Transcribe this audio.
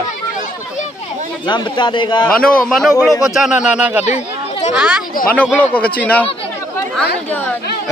Naam bata dega. Mano gulo ko chana nana kadi? Mano gulo ko kachina?